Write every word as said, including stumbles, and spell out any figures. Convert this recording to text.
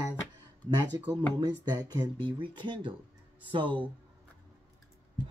Magical moments that can be rekindled. So